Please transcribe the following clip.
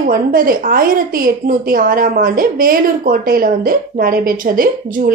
9 1806ஆம் ஆண்டு வேலூர் கோட்டையில வந்து நடைபெற்றது. ஜூலை.